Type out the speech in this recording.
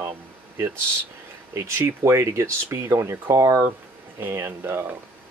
It's a cheap way to get speed on your car, and